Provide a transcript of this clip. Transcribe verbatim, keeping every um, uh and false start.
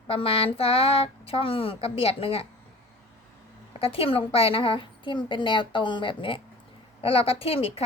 ประมาณสักช่องกระเบียดหนึ่งอะ แล้วก็ทิ่มลงไปนะคะ ทิ่มเป็นแนวตรงแบบนี้ แล้วเราก็ทิ่มอีกค